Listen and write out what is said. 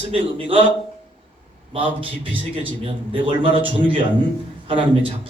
의미가 마음 깊이 새겨지면 내가 얼마나 존귀한 하나님의 작품.